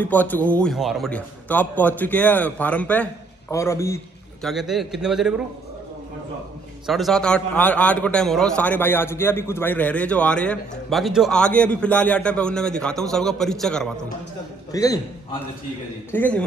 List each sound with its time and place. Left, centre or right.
0.0 s a man's voice: centre
6.9 s a man's voice: centre